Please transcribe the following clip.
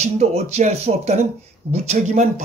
자신도 어찌할 수 없다는 무책임한.